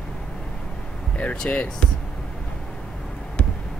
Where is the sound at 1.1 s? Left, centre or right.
Left.